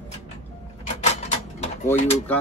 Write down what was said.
こういう感